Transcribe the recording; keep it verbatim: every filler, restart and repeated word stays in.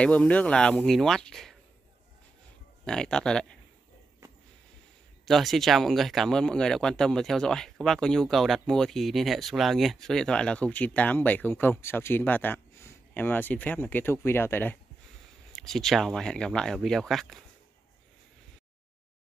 Bơm nước là một nghìn oát. Đấy, tắt rồi đấy. Rồi, xin chào mọi người, cảm ơn mọi người đã quan tâm và theo dõi. Các bác có nhu cầu đặt mua thì liên hệ Solar Nghiên, số điện thoại là không chín tám bảy không không sáu chín ba tám. Em xin phép là kết thúc video tại đây. Xin chào và hẹn gặp lại ở video khác.